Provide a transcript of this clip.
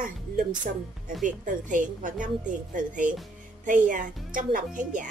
Lùm xùm việc từ thiện và ngâm tiền từ thiện thì trong lòng khán giả.